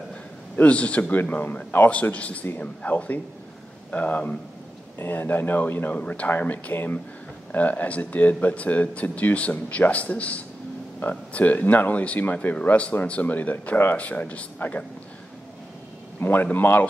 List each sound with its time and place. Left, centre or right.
0.6 s speech: left
4.9 s speech: left
16.2 s speech: left